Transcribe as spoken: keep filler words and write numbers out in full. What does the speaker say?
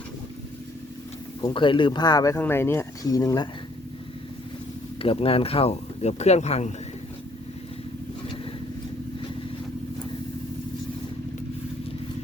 ผมเคยลืมผ้าไว้ข้างในเนี้ยทีนึงละ เกือบงานเข้า เกือบเครื่องพัง